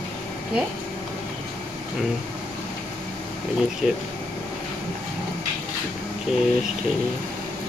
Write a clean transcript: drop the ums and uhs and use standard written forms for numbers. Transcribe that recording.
Okey. Lagi sikit. Okey, sikit lagi.